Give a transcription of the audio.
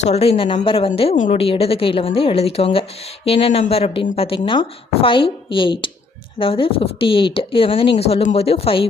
சொல்கிற இந்த நம்பரை வந்து உங்களுடைய இடது கையில் வந்து எழுதிக்கோங்க. என்ன நம்பர் அப்படின்னு பார்த்தீங்கன்னா 58, அதாவது 58. இதை வந்து நீங்கள் சொல்லும்போது 5.